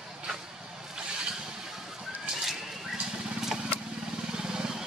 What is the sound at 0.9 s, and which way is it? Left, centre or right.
Vehicle, right.